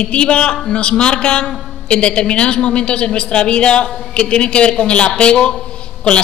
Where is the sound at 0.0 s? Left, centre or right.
Left.